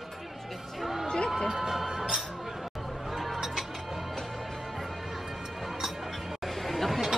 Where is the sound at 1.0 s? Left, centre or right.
Left.